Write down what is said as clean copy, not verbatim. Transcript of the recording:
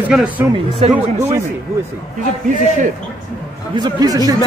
He's gonna sue me. He said he was gonna sue me. Who is he? He's a piece of shit. He's a piece of shit.